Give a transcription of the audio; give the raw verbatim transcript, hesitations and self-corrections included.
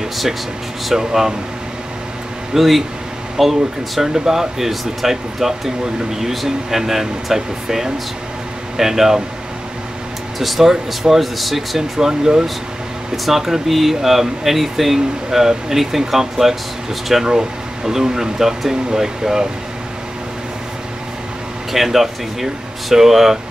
A six inch. So um, really all that we're concerned about is the type of ducting we're gonna be using and then the type of fans. And um, to start, as far as the six inch run goes, it's not gonna be um, anything, uh, anything complex, just general aluminum ducting like um, can ducting here. So uh,